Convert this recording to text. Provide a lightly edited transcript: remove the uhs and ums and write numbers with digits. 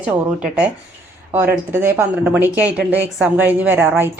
ചോറ് ഊറ്റട്ടെ. ഓരോരുത്തർ 12 മണിക്ക് ആയിട്ടുണ്ട്. എക്സാം കഴിഞ്ഞ് വരാറായിട്ട്.